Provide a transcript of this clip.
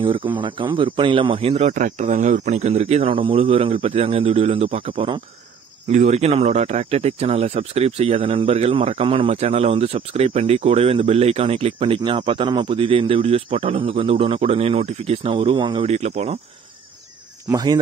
அனைவருக்கும் வணக்கம். விற்பனையில் மஹேந்திரா டிராக்டர் தாங்க விற்பனைக்கு வந்திருக்கு. இதனோட முழு விவரங்கள் பற்றி தாங்க இந்த வீடியோவில் வந்து பார்க்க போகிறோம். இது வரைக்கும் நம்மளோட டிராக்டர் டெக் சேனலை சப்ஸ்கிரைப் செய்யாத நண்பர்கள் மறக்காம நம்ம சேனலை வந்து சப்ஸ்கிரைப் பண்ணி கூடவே இந்த பெல் ஐக்கானை கிளிக் பண்ணிக்கங்க. அப்போ தான் நம்ம புதிதே இந்த வீடியோஸ் போட்டாலும் உங்களுக்கு வந்து உடனுக்குடனே நோட்டிஃபிகேஷனாக வரும். வாங்க வீடியோக்குள்ள போகலாம். மஹேந்திரா.